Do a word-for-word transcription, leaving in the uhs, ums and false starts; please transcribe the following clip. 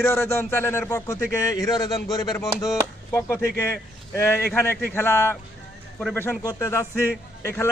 Hero Rezon চ্যানেলের পক্ষ থেকে, হিরো রেজন গরিবের বন্ধু পক্ষ থেকে এ, এখানে একটি খেলা পরিবেশন করতে যাচ্ছি। এই খেলা।